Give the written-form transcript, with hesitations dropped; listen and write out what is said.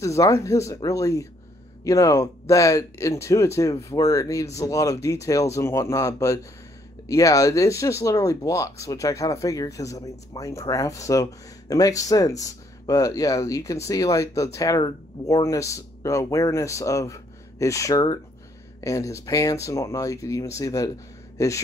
Design isn't really, you know, that intuitive where it needs a lot of details and whatnot, but yeah, it's just literally blocks, which I kind of figured because, I mean, it's Minecraft, so it makes sense. But yeah, you can see like the tattered awareness of his shirt and his pants and whatnot. You can even see that his